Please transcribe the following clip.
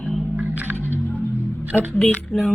Update ng